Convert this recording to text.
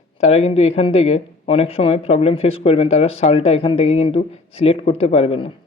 তারা কিন্তু এখান থেকে অনেক সময় প্রবলেম ফেস করবেন, তারা সালটা এখান থেকে কিন্তু সিলেক্ট করতে পারবেন না।